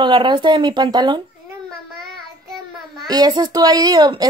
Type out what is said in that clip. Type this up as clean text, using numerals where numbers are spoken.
¿Lo agarraste de mi pantalón? No, mamá, acá, mamá. ¿Y ese es tu ID?